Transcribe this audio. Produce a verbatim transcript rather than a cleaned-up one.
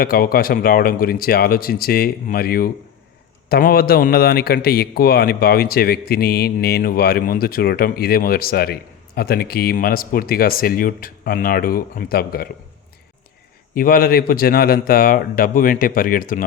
అవకాశం రావడం గురించి ఆలోచించే మరియు తమ వద్ద ఉన్నదానికంటే ఎక్కువ అని భావించే వ్యక్తిని నేను వారి ముందు చూడటం ఇదే మొదటిసారి. అతనికి మనస్ఫూర్తిగా సెల్యూట్ అన్నాడు అమితాబ్ గారు. ఇవాళ రేపు జనాలంతా డబ్బు వెంటే పరిగెడుతున్నారు.